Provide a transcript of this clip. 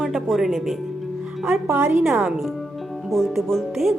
পরে নেবে, আর পারি না আমি। বলতে বলতে।